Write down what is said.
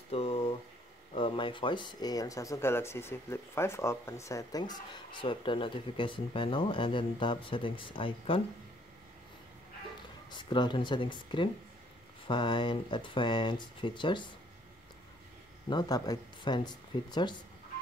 To my voice in Samsung Galaxy Z Flip 5, open settings, swipe the notification panel and then tap settings icon. Scroll down settings screen, find advanced features. Now tap advanced features.